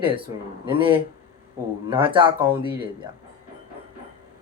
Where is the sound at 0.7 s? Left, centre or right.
Centre.